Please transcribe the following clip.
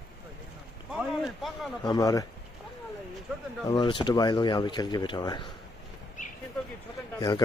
हमारे छोटे भाई लोग यहाँ पे खेल के बैठा हुआ है। यहाँ का।